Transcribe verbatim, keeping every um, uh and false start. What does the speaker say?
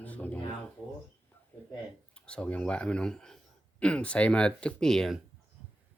สองจังหวะ ยาวโพดไปแป้น สองจังหวะพี่น้อง ใส่มาจักปีแล้ว